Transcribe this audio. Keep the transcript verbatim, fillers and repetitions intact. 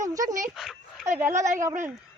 છે કે નહીં? અરે વહેલા તારીખ આપણે.